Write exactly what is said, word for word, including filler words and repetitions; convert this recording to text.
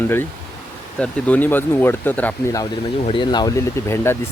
मंडळी, तर ते दोन्ही बाजून वडतात रापणी लावलेली, म्हणजे व्हडियन लावलेले ते भेंडा दिस.